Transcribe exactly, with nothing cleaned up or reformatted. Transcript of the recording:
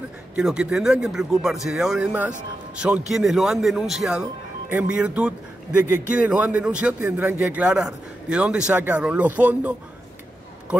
Que los que tendrán que preocuparse de ahora en más son quienes lo han denunciado, en virtud de que quienes lo han denunciado tendrán que aclarar de dónde sacaron los fondos.